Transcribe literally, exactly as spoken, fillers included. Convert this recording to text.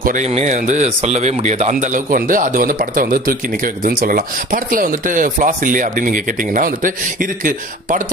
குறையுமே வந்து சொல்லவே முடியாது. அந்த அளவுக்கு வந்து அது வந்து படத்தை வந்து தூக்கி நிக்க வைக்குதுன்னு சொல்லலாம். படத்துல வந்துட்டு ஃபிளாஸ் இல்லையா அப்படின்னு நீங்க கேட்டீங்கன்னா வந்துட்டு இருக்கு. படத்தை.